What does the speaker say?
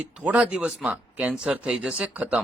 થોડા દિવસમાં કેન્સર થઈ જશે ખતમ.